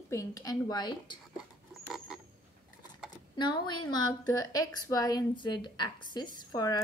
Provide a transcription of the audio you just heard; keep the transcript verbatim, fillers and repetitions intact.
Pink and white. Now we'll mark the X, Y and Z axis for our